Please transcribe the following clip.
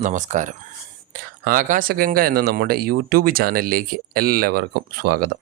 നമസ്കാരം. ആകാശഗംഗ എന്ന നമ്മുടെ യൂട്യൂബ് ചാനലിലേക്ക് എല്ലാവർക്കും സ്വാഗതം.